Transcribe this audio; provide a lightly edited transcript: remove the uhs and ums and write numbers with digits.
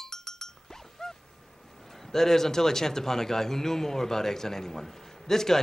That is, until I chanced upon a guy who knew more about eggs than anyone. This guy